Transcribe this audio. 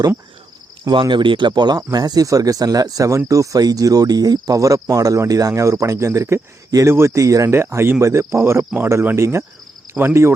வரும். வாங்க வீடியோக்கில் போகலாம். மேசி ஃபர்கசனில் 7250 DI power up model வண்டி தாங்க விற்பனைக்கு வந்திருக்கு. 7250 பவர் அப் மாடல் வண்டிங்க. வண்டியோட.